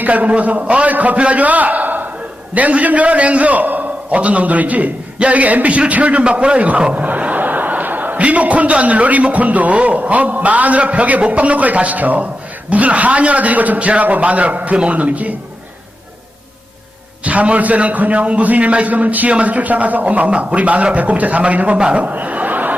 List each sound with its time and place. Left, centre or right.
0.0 s a man's voice: right
17.2 s a man's voice: right